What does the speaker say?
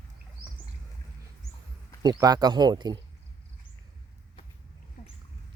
นี่ปลากระโหที่นี่